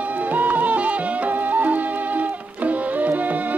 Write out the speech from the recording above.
(no speech)